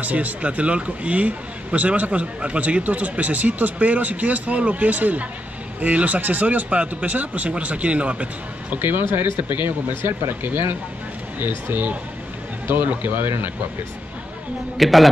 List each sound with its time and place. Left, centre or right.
0.0 s a man's voice: right
8.8 s a man's voice: right
14.8 s a man's voice: centre